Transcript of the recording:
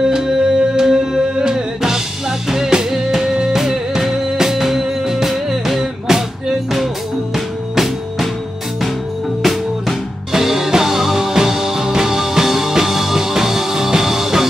Das lacrimas de nor.